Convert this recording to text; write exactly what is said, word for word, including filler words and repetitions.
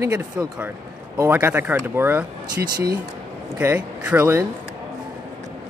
Didn't get a field card. Oh, I got that card, Deborah. Chi-Chi. Okay. Krillin.